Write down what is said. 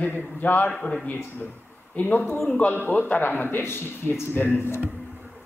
নিজেদের উজাড় করে দিয়েছিল। এই নতুন গল্প তারা আমাদের শিখিয়েছিলেন।